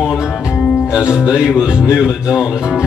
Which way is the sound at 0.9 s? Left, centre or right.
Centre.